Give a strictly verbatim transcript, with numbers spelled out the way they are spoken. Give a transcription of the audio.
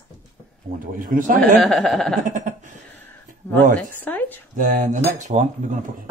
I wonder what he's going to say then. Right, right. Next stage. Then the next one, we're going to put